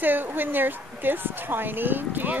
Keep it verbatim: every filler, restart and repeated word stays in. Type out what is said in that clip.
So when they're this tiny, do you